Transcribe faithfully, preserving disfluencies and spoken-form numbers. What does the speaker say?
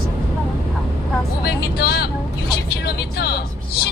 오백 미터 앞 육십 킬로미터.